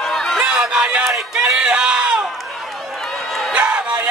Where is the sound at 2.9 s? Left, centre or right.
Centre.